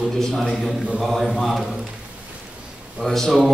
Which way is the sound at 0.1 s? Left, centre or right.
Centre.